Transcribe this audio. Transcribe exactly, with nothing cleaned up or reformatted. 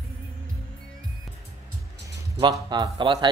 Vâng, à, các bác thấy.